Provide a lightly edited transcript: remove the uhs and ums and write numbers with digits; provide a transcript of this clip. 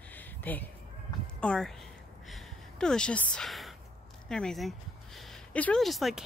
They are delicious. They're amazing. It's really just like